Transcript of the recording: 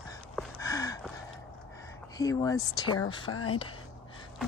He was terrified.